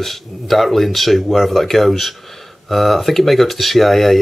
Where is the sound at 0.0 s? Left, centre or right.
Centre.